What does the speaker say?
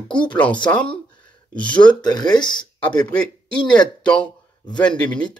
Koup ansam, zot res apepre 1 er-d-tan 22 minit.